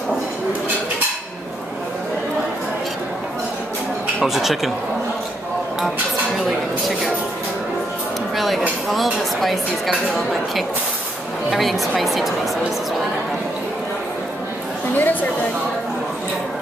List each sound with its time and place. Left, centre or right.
4.2 s speech: centre
8.4 s speech: centre
11.5 s speech: centre
15.0 s speech: left